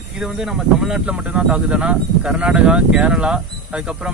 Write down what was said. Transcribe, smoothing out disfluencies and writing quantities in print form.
இது வந்து நம்ம தமிழ்நாட்டில் மட்டும்தான் தாக்குதுன்னா கர்நாடகா, கேரளா, அதுக்கப்புறம்